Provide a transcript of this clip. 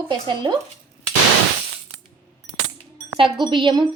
పెసళ్ళు, సగ్గు బియ్యము.